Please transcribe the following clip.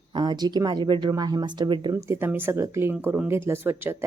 जी की माझी बेडरूम आहे, मास्टर बेडरूम, तिथं मी सगळं क्लीन करून घेतलं स्वच्छ.